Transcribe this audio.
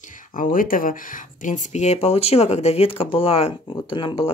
А у этого, в принципе, я и получила, когда ветка была, вот она была.